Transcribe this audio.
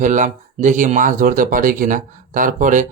ফেললাম, দেখি মাছ ধরতে পারি কি না। তারপরে।